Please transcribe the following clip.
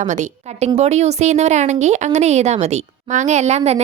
മതി. Cutting board use ചെയ്യുന്നവരാണെങ്കിൽ അങ്ങനെ ചെയ്താൽ മതി. മാങ്ങയെല്ലാം തന്നെ.